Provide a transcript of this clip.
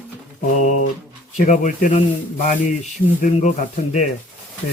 제가 볼 때는 많이 힘든 것 같은데.